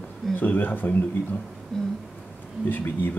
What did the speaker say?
So it's very hard for him to eat. No? It should be even.